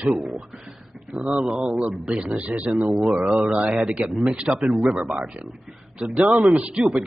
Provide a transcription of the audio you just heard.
too. Of all the businesses in the world, I had to get mixed up in river barging. It's a dumb and stupid